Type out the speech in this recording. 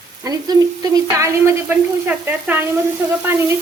आणि तुम्ही चाळणीमध्ये पण ठेवू शकता. चाळणीमधून सगळं पाणी.